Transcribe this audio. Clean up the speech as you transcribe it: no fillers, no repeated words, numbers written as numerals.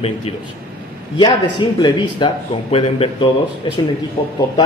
22. Ya de simple vista, como pueden ver todos, es un equipo totalmente